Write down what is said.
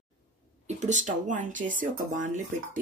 ఇప్పుడు stove on చేసి ఒక బాణలి పెట్టి.